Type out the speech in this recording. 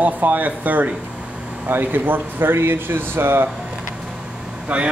Qualifier 30. You can work 30 inches diameter.